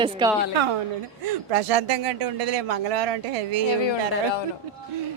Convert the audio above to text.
చేసుకోవాలి. అవును, ప్రశాంతంగా అంటే ఉండదులే, మంగళవారం అంటే హెవీ ఉంటారు. అవును.